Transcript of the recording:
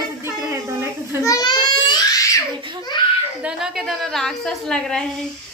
दिख रहे हैं दोनों के दोनों, देखा, दोनों के दोनों राक्षस लग रहे हैं।